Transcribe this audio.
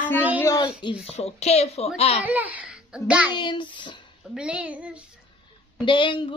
Cereal is okay for us. Beans, Beans. Ndengu.